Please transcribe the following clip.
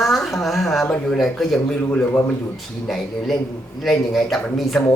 หาหามันอยู่ไหนก็ยังไม่รู้เลยว่ามันอยู่ที่ไหนหรือเล่นเล่นยังไง แต่มันมีสโม